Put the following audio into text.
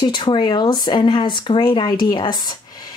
Tutorials and has great ideas.